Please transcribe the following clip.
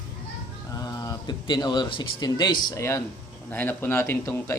15 or 16 days. Ayan. Unahin na po natin itong.